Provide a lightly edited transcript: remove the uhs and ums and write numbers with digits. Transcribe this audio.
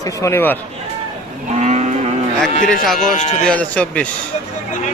শনিবার 31 আগস্ট 2024।